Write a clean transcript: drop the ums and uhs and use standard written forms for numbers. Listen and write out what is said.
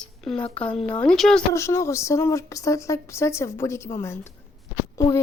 На канал. Нічого страшного, все одно можеш поставити лайк, підписатися в будь-який момент.